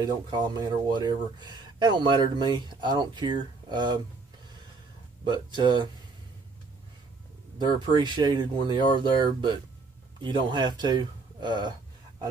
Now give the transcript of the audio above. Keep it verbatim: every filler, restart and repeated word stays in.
They don't comment or whatever. That don't matter to me. I don't care. Um, but uh, they're appreciated when they are there, but you don't have to. Uh, I